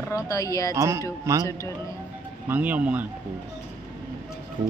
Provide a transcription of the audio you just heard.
Roh to ya Om, Mang. Jodone. Mangi omong aku.